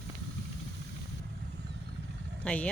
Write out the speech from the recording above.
Ayan.